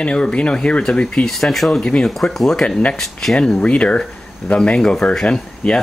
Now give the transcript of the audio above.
Daniel Rubino here with WPSentral, giving you a quick look at NextGen Reader, the Mango version. Yes,